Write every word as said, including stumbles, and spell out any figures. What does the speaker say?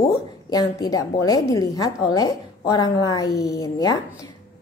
Yang tidak boleh dilihat oleh orang lain ya.